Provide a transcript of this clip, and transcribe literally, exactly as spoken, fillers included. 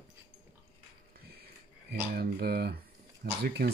And uh, as you can